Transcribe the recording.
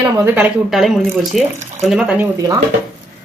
நம்ம வந்து கலக்கி விட்டாலே முடிஞ்சு போச்சு. கொஞ்சமாக தண்ணி ஊற்றிக்கலாம்.